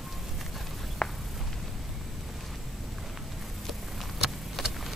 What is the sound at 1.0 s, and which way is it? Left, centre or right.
Walk, centre.